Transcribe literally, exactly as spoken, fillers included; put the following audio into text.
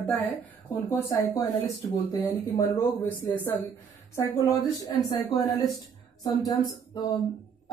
है उनको psycho analyst बोलते हैं, यानी कि मनोरोग विश्लेषक। Psychologist and psychoanalyst sometimes.